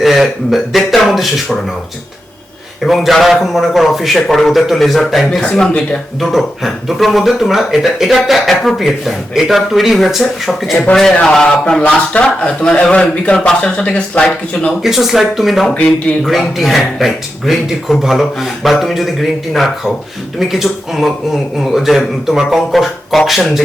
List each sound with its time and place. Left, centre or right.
0.0 s speech: centre
2.8 s speech: centre
10.9 s a man's voice: centre
14.8 s speech: centre